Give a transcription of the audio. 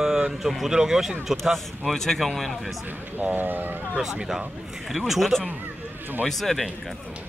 좀 부드러운 게 훨씬 좋다. 뭐 제 경우에는 그랬어요. 그렇습니다. 그리고 일단 좀 멋있어야 되니까 또.